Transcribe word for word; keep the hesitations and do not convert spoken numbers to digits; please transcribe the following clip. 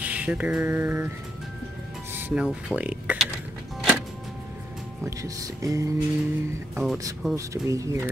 Sugar Snowflake, which is in, oh, it's supposed to be here.